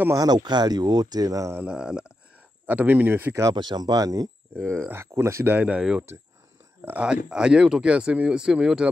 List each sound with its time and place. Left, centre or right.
0.1 s speech: right
1.7 s speech: centre
2.6 s speech: right
3.5 s speech: right
4.6 s speech: right
5.5 s speech: centre
7.1 s speech: centre